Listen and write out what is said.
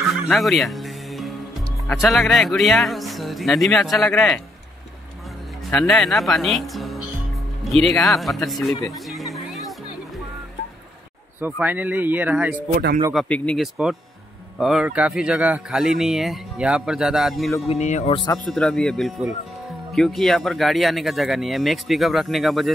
ना गुड़िया? अच्छा लग रहा है गुड़िया? नदी में अच्छा लग रहा है? ठंडा है ना पानी? गिरेगा हाँ, पत्थर स्लिप है। सो फाइनली ये रहा स्पॉट हम लोग का पिकनिक स्पॉट, और काफ़ी जगह खाली नहीं है यहाँ पर, ज़्यादा आदमी लोग भी नहीं है और साफ़ सुथरा भी है बिल्कुल, क्योंकि यहाँ पर गाड़ी आने का जगह नहीं है। मैक्स पिकअप रखने का वजह।